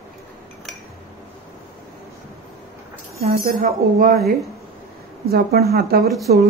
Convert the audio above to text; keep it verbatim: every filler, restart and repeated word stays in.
त्यानंतर हा ओवा आहे जो आपण हातावर चोळून.